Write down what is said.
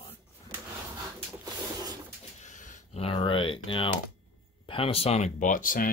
All right, now Panasonic bought